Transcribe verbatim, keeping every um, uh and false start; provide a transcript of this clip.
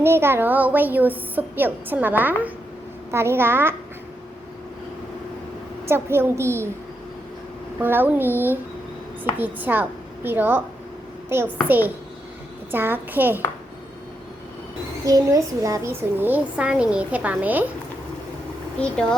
နေ့ကတော့ဝက်ရိုးစွပ်ပြုတ်ချက်မှာပါ။ဒါလေးကကြောက်ဖယုံတီမလောင်းနီစီတီခြောက်ပြီးတော့တရုတ်စေးကြားခဲရေနွေးဆူလာပြီဆိုရင်စားနေငယ်ထည့်ပါမယ်ပြီးတော့။